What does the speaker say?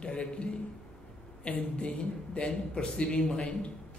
Directly, and then perceiving mind.